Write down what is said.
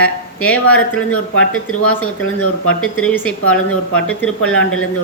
தேவாரத்துலேருந்து ஒரு பாட்டு, திருவாசகத்துலேருந்து ஒரு பாட்டு, திருவிசைப்பாலேருந்து ஒரு பாட்டு, திருப்பல்லாண்டுலேருந்து.